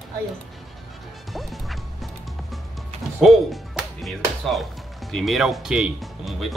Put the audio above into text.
Aí, ó. Oh! Beleza, pessoal? Primeira ok. Vamos ver.